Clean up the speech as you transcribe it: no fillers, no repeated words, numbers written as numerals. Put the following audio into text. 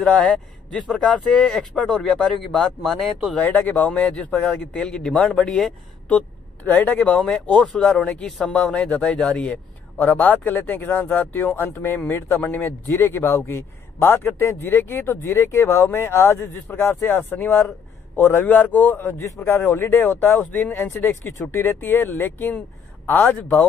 रहा है। जिस प्रकार से एक्सपर्ट और व्यापारियों की बात माने तो रायडा के भाव में जिस प्रकार की तेल की डिमांड बढ़ी है तो रायडा के भाव में और सुधार होने की संभावनाएं जताई जा रही है। और अब बात कर लेते हैं किसान साथियों अंत में मेड़ता मंडी में जीरे के भाव की बात करते हैं। जीरे की तो जीरे के भाव में आज जिस प्रकार से आज शनिवार और रविवार को जिस प्रकार से हॉलीडे होता है उस दिन एनसीडेक्स की छुट्टी रहती है, लेकिन आज भाव।